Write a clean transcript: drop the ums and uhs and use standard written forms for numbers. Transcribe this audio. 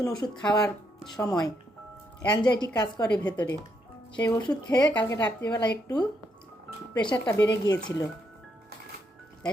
ওষুধ খাওয়ার সময় অ্যাংজাইটি কাজ করে ভেতরে, সেই ওষুধ খেয়ে কালকে রাত্রিবেলা একটু প্রেশারটা বেড়ে গিয়েছিল। তাই।